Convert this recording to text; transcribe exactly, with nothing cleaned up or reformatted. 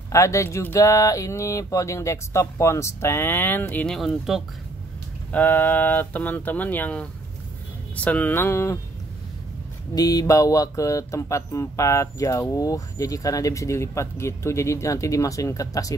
Ada juga ini folding desktop phone stand. Ini untuk uh, teman-teman yang seneng dibawa ke tempat-tempat jauh. Jadi karena dia bisa dilipat gitu, jadi nanti dimasukin ke tas.